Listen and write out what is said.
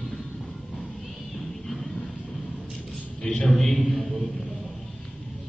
Keshavji.